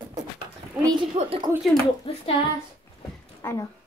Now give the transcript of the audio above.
We need to put the cushions up the stairs. I know.